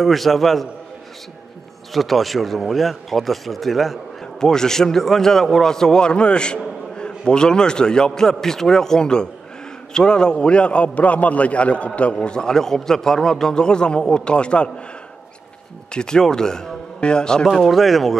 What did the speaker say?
Üç sefer su taşıyordum oraya, katır sırtıyla. Boştu. Şimdi önce de orası varmış, bozulmuştu. Yaptılar, pis oraya kondu. Sonra da oraya bırakmadılar ki helikopter konsun. Helikopter parmağı döndüğü zaman o taşlar titriyordu. Ha, ben oradaydım o gün.